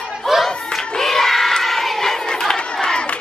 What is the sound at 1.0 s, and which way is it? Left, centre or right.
Child singing, centre.